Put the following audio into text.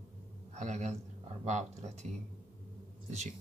على جذر 34 j.